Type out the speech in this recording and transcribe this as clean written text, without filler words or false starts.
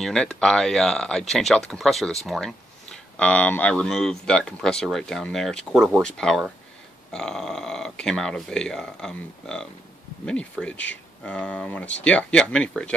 Unit. I changed out the compressor this morning. I removed that compressor right down there. It's quarter horsepower. Came out of a mini fridge. Yeah, mini fridge.